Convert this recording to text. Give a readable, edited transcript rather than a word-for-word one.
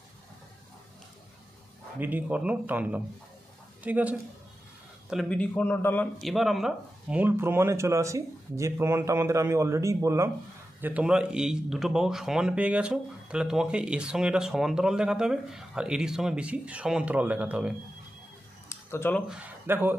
BD কর্ণ টানলাম, ঠিক আছে। তাহলে বিডি কর্ণ টানলাম। এবার আমরা মূল প্রমাণে চলে আসি, যে প্রমাণটা আমাদের আমি অলরেডি বললাম যে তোমরা এই দুটো বাহু সমান পেয়ে গেছো, তাহলে তোমাকে এর সঙ্গে এটা সমান্তরাল দেখাতে হবে আর এটির সঙ্গে বেশি সমান্তরাল দেখাতে হবে। তো চলো দেখো।